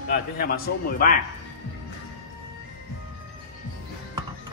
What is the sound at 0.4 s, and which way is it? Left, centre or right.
Speech, left.